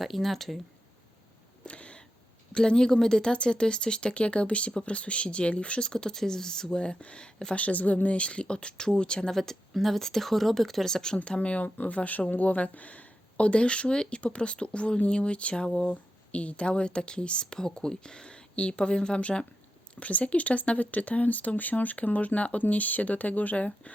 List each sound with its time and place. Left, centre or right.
0.0 s speech: centre
1.6 s a sound: left
2.5 s speech: centre
7.6 s speech: left; by 11.2 s centre
11.3 s speech: left